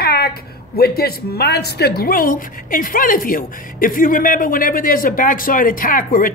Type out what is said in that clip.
With this monster group in front of you. If you remember, whenever there's a backside attack where a